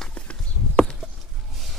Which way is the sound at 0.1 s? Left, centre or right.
Centre.